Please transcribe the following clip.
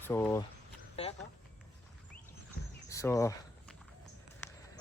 So.